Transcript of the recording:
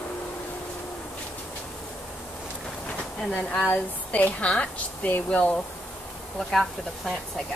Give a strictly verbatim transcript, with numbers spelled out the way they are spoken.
And then as they hatch, they will look after the plants, I guess.